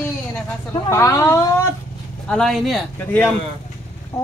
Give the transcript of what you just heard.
นี่นะคะสรุป ป๊าด อะไรเนี่ย กระเทียม